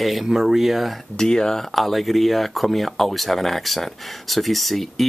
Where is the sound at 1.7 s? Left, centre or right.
Centre.